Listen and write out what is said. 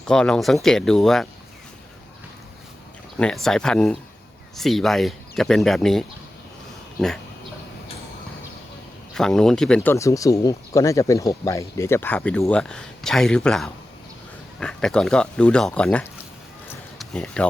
ก็ลองสังเกตดูว่า เนี่ยสายพันธุ์4ใบจะเป็นแบบนี้ นะ ฝั่งนู้นที่เป็นต้นสูงๆก็น่าจะเป็น6ใบเดี๋ยวจะพาไปดูว่าใช่หรือเปล่า แต่ก่อนก็ดูดอกก่อนนะ เนี่ยดอก